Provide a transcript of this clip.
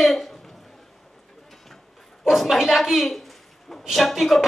उस महिला की शक्ति को।